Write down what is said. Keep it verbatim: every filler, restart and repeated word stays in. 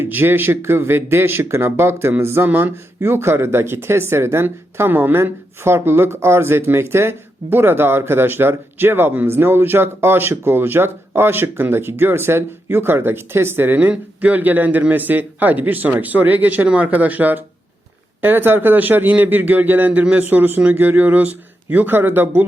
C şıkkı ve D şıkkına baktığımız zaman yukarıdaki testereden tamamen farklılık arz etmekte. Burada arkadaşlar cevabımız ne olacak? A şıkkı olacak. A şıkkındaki görsel yukarıdaki testerenin gölgelendirmesi. Haydi bir sonraki soruya geçelim arkadaşlar. Evet arkadaşlar, yine bir gölgelendirme sorusunu görüyoruz. Yukarıda